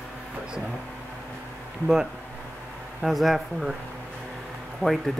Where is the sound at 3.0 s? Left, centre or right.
Centre.